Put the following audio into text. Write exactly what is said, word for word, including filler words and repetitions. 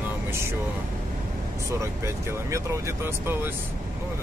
Нам еще сорок пять километров где-то осталось. Ну,